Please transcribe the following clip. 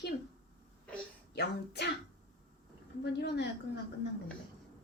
힘. 영차. 한번 일어나야 끝난 건데.